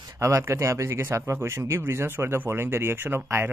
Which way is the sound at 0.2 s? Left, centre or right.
Right.